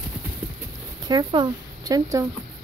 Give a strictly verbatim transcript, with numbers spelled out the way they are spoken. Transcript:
Careful, gentle.